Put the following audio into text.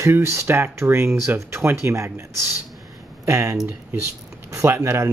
Two stacked rings of 20 magnets, and you just flatten that out.